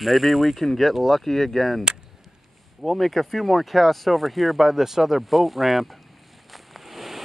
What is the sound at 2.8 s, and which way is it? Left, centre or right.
Speech, centre.